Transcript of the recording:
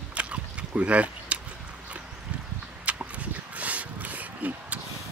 คุยใส่